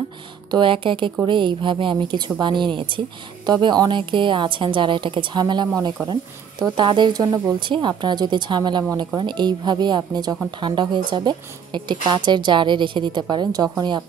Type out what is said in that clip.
তো একে একে করে এইভাবে আমি কিছু বানিয়ে নিয়েছি। তবে অনেকে আছেন যারা এটাকে ঝামেলা মনে করেন, তো তাদের জন্য বলছি, আপনারা যদি ঝামেলা মনে করেন এইভাবে আপনি যখন ঠান্ডা হয়ে যাবে একটি কাচের জারে রেখে দিতে পারেন। যখনই